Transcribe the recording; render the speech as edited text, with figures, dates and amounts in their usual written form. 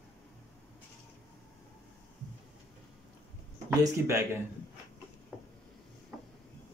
ये इसकी बैग है।